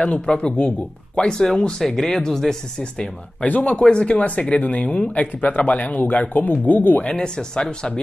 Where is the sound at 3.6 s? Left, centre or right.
Left.